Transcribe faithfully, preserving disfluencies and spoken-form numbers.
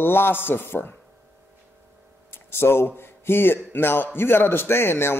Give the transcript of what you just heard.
Philosopher. So he, now you gotta understand now.